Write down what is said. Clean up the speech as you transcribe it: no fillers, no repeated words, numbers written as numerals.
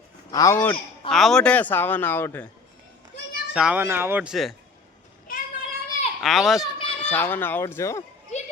Out, out હે સાવન, out હે સાવન, out છે. આવાજ સાવન આઉટ છે હો.